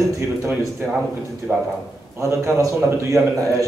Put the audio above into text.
تنتهي بال 68 عام، ممكن تنتهي بعد عام. وهذا كان رسولنا بده اياه منا ايش؟